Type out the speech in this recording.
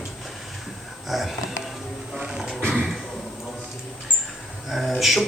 Що